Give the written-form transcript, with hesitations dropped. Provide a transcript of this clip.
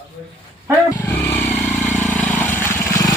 Hayo.